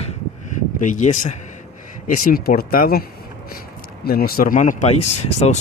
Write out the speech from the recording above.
Belleza. Es importado de nuestro hermano país, Estados